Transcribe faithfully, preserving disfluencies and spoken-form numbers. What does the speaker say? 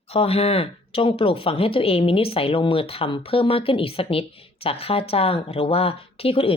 ข้อ ห้า จงปลูกฝังให้ตัวเองมีนิสัยลงมือทำเพิ่มมากขึ้นอีกสักนิด จากค่าจ้างหรือว่าที่คนอื่น